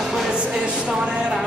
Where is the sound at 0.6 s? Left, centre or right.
Right.